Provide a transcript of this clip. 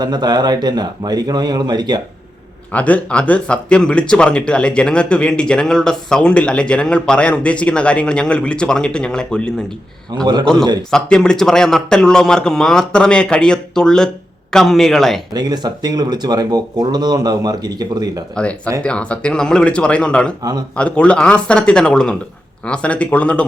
തന്നെ തയ്യാറായിട്ട് തന്നെ മരിക്കണമെങ്കിൽ ഞങ്ങൾ മരിക്കാം. അത് സത്യം വിളിച്ചു പറഞ്ഞിട്ട്, അല്ലെ ജനങ്ങൾക്ക് വേണ്ടി ജനങ്ങളുടെ സൗണ്ടിൽ, അല്ലെ ജനങ്ങൾ പറയാൻ ഉദ്ദേശിക്കുന്ന കാര്യങ്ങൾ ഞങ്ങൾ വിളിച്ചു പറഞ്ഞിട്ട് ഞങ്ങളെ കൊല്ലുന്നെങ്കിൽ അങ്ങ് കൊല്ലട്ടെ കൊന്നു. വിചാരിക്കും. സത്യം വിളിച്ചു പറയാൻ നട്ടലുള്ളവന്മാർക്ക് മാത്രമേ കഴിയത്തുള്ളൂ കമ്മികളെ. അല്ലെങ്കിൽ സത്യങ്ങൾ വിളിച്ച് പറയുമ്പോൾ കൊള്ളുന്നതുകൊണ്ടാവും ഇരിക്കപ്രതി ഇല്ലാത്ത. അതെ, സത്യങ്ങൾ നമ്മൾ വിളിച്ചു പറയുന്നുണ്ടാണ്. ആണ്. അത് ആസനത്തിൽ തന്നെ കൊള്ളുന്നുണ്ട്, ആസനത്തിൽ കൊള്ളുന്നുണ്ട്.